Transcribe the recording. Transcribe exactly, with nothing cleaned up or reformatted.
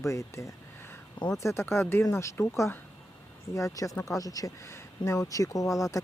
Бити. Оце така дивна штука. Я, чесно кажучи, не очікувала.